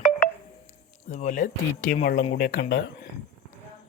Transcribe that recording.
അതുപോലെ തീറ്റയും വെള്ളം കൂടിയൊക്കെ ഉണ്ട്.